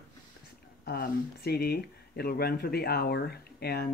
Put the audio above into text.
CD. It'll run for the hour, and